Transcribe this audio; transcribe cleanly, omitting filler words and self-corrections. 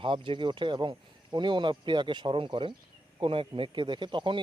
ভাব জেগে ওঠে এবং উনি ওনার প্রিয়াকে স্মরণ করেন কোনো এক মেঘকে দেখে। তখনই।